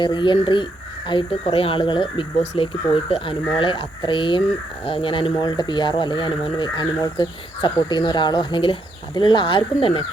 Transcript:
Re entry ആയിട്ട് കുറേ ആളുകൾ ബിഗ് ബോസിലേക്ക് പോയിട്ട് അനുമോളെ അത്രയും, ഞാൻ അനുമോളുടെ PRO അല്ലെങ്കിൽ അനുമോൾക്ക് സപ്പോർട്ട് ചെയ്യുന്ന ഒരാളോ അല്ലെങ്കിൽ അതിലുള്ള ആർക്കും തന്നെ.